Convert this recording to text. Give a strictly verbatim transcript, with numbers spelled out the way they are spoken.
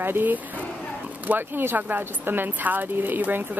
Ready. What can you talk about just the mentality that you bring to the